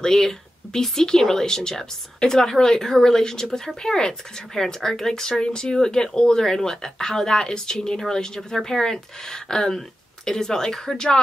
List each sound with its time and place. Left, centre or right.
0.0 s speech: centre